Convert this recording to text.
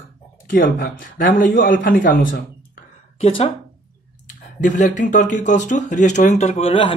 के अल्फा। र हामीलाई यो अल्फा निकाल्नु छ। के छ? Deflecting torque equals to restoring torque गरेर।